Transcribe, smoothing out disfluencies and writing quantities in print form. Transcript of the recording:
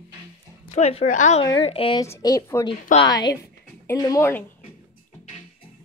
24 hour is 8:45 in the morning.